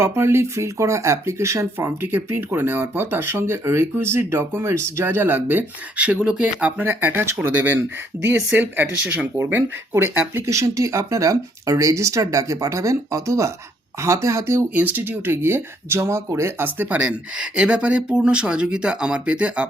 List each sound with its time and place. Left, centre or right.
0.0 s speech: right
2.1 s speech: right
9.9 s speech: right
14.7 s speech: right